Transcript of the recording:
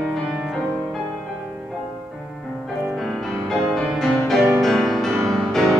(no speech)